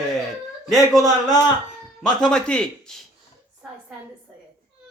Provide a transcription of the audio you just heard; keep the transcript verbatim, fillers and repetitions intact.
Legolarla matematik. Say sen de say hadi.